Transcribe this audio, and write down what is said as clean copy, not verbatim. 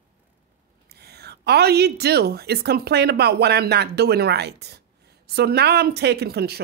All you do is complain about what I'm not doing right. So now I'm taking control.